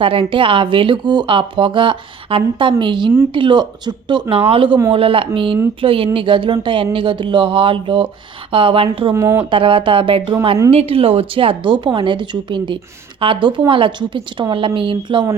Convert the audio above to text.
అంటే ఆ వెలుగు, ఆ పొగ అంతా మీ ఇంటిలో చుట్టూ నాలుగు మూలల, మీ ఇంట్లో ఎన్ని గదులు ఉంటాయి అన్ని గదుల్లో, హాల్లో, వంట రూము, తర్వాత బెడ్రూమ్ అన్నిటిలో వచ్చి ఆ ధూపం అనేది చూపింది. ఆ ధూపం అలా చూపించడం వల్ల మీ ఇంట్లో ఉన్న